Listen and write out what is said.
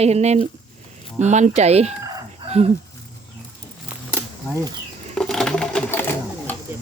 แน่น มั่นใจ๋ ไป